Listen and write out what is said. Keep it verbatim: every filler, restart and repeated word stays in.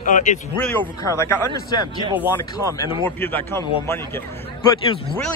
Uh, it's really overcrowded. Like, I understand people want to come, and the more people that come, the more money you get. But it was really